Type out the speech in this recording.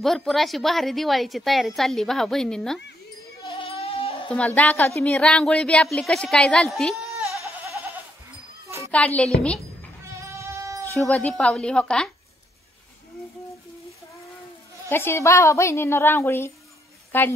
भरपूर अशी भारी दिवाळीची तयारी चालली भाऊ बहिणींना. तुम्हाला दाखवते मी रांगोळी बी आपली कशी काय झालती काढलेली मी. शुभ दीपावली हो का. कशी भावा बहिणींना रांगोळी काढली.